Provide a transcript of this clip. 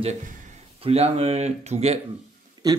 이제 분량을 두 개,